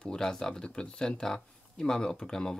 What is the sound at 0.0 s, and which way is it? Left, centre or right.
Speech, centre.